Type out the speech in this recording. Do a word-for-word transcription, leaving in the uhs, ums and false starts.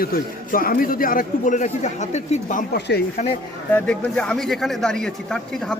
তো আমি যদি আর একটু বলে রাখি যে হাতের ঠিক বাম পাশে এখানে আহ, দেখবেন যে আমি যেখানে দাঁড়িয়েছি তার ঠিক হাত।